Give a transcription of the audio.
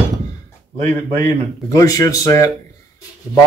Leave it be, and the glue should set. The